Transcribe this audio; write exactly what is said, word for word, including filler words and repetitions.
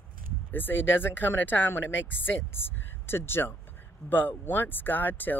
It doesn't come at a time when it makes sense to jump. But once God tells